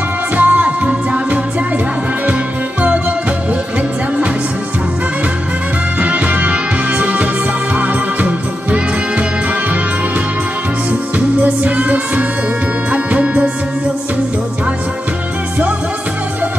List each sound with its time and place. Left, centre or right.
0.4 s music: right
5.9 s music: right
11.1 s music: right